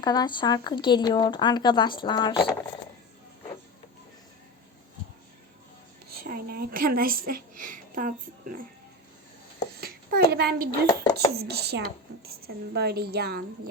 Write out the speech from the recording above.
Arkadan şarkı geliyor arkadaşlar. Şöyle arkadaşlar. Dans etme. Böyle ben bir düz çizgi şey yapmak istedim. Böyle yan.